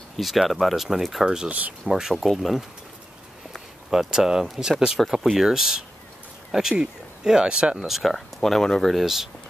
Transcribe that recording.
He's got about as many cars as Marshall Goldman. But he's had this for a couple years. Actually, yeah, I sat in this car when I went over to his.